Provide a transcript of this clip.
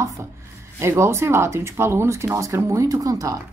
É igual, sei lá, tem tipo alunos que, nossa, quero muito cantar.